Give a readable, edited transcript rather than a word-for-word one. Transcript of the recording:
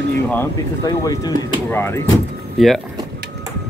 New home, because they always do these little Rileys. Yeah.